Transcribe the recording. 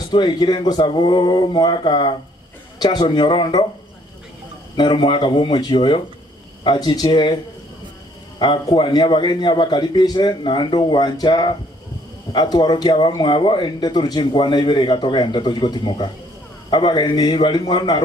Twaikire ngosabo mwaka Chason Nyorondo nero mwaka bw'omochi oyo achiche akwani abageni abakaribishe naende ogwancha atwarokia abamwabo erinde toruche nkwana ibere iga togende tochi gotimoka abageni bari mwana.